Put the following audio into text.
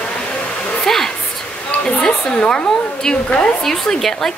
Fast. Is this normal? Do girls usually get like